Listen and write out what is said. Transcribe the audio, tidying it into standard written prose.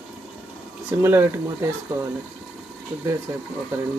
సిమ్లో పెట్టి మూత వేసుకోవాలి కొద్దిసేపు, ఒక 2.